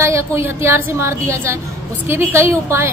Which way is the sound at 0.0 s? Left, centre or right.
Right.